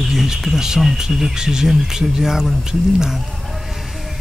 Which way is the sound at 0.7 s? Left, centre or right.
Centre.